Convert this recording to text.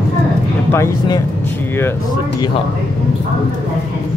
814年7月11号。